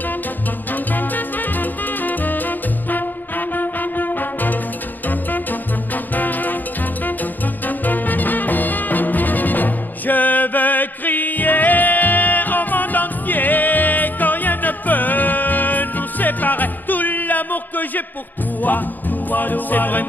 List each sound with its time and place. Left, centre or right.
0.9 s music: left
7.6 s music: left